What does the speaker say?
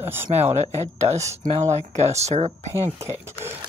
Smelled it. It does smell like a syrup pancake.